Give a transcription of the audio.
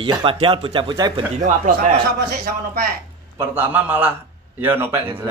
Iya, padahal bocah-bocah bendino upload ya. Sapa-sapa sih sama Nopek? Pertama malah ya Nopek yang jelas.